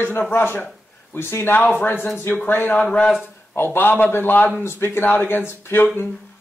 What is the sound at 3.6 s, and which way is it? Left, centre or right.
A man's voice, left.